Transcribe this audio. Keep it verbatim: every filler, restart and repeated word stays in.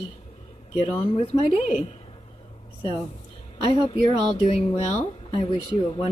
get on with my day. So I hope you're all doing well. I wish you a wonderful